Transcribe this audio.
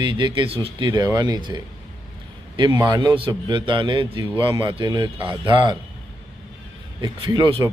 જે કંઈ સૃષ્ટિ રહેવાની છે, એ માનવ સભ્યતાને જીવવા માટેનો એક આધાર, એક ફિલોસોફી.